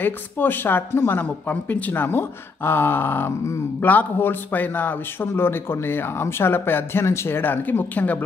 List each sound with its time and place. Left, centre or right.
0.0 s speech: left